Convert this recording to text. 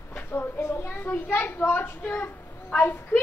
So you guys watch the ice cream.